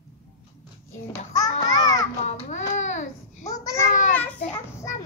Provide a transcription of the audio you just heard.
Endi hammamiz Bu bilan.